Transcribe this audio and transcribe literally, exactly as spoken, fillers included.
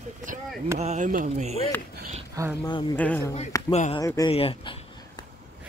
My mommy, hi, my man, my baby.